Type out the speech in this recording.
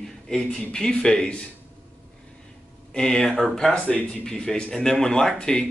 ATP phase, or past the ATP phase, and then when lactate